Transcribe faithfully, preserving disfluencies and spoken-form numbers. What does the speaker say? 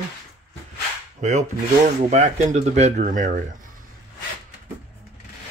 We open the door and go back into the bedroom area.